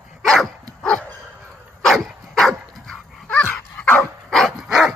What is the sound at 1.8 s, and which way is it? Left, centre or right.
Dog, centre.